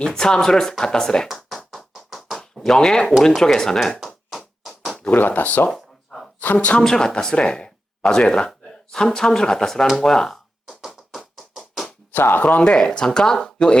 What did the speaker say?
2차 함수를 갖다 쓰래. 0의 오른쪽에서는 누구를 갖다 써? 3차 함수를 갖다 쓰래. 맞아, 얘들아? 3차 함수를 갖다 쓰라는 거야. 자, 그런데 잠깐 요.